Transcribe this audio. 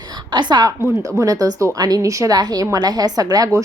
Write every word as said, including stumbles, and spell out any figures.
असा म्हण म्हणत असतो. आणि निषेध आहे, मला ह्या सगळ्या गोष्टी.